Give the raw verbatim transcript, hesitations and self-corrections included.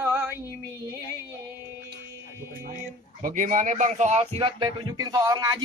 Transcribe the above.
Bagaimana, Bang, soal silat udah tunjukin, soal ngaji.